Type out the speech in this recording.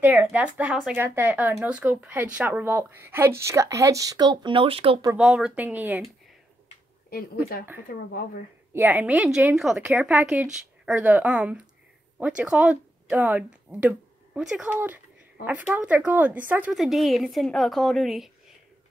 There, that's the house I got that no-scope headshot revolver, head scope, no-scope revolver thingy in. In with a revolver. Yeah, and me and James called the care package, or the, what's it called? What's it called? I forgot what they're called. It starts with a D, and it's in Call of Duty.